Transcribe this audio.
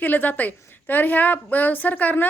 केलं जात आहे. तर ह्या सरकारनं.